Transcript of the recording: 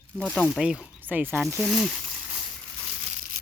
บ่ต้องไปใส่สารเคมี